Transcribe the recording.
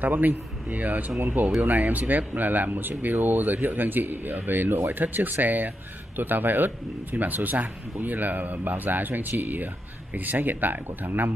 Bắc Ninh. Thì trong khuôn khổ video này em xin phép là làm một chiếc video giới thiệu cho anh chị về nội ngoại thất chiếc xe Toyota Vios phiên bản số sàn, cũng như là báo giá cho anh chị cái chính sách hiện tại của tháng 5.